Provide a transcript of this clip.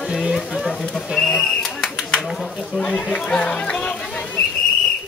Qui est par terre. Nous allons partir sur une C3.